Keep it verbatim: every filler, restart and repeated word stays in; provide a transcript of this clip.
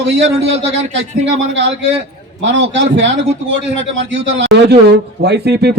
వెయ్యి రెండు వేలతో కానీ ఖచ్చితంగా మనకు వాళ్ళకి మనం ఒకవేళ ఫ్యాన్ గుర్తు ఓటేసినట్టే మన జీవితంలో. రోజు వైసీపీ.